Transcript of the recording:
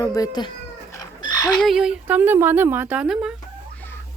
Робити. Ой-ой-ой, там нема, нема, та нема.